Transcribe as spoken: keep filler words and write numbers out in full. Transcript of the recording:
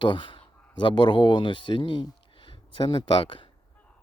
заборгованості. Ні, це не так.